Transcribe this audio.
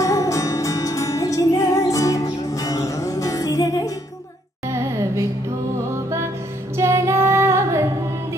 சின்ன சின்ன ஆசை சிறகடிக்கும். விட்டோபா.